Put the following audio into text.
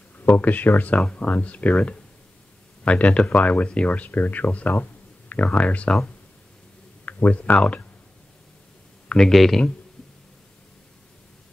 Focus yourself on spirit. Identify with your spiritual self, your higher self, without negating.